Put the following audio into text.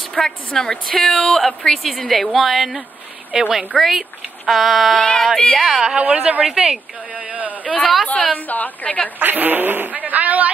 Practice number 2 of preseason day 1. It went great. Yeah, what does everybody think? Yeah. It was awesome. Soccer. I like.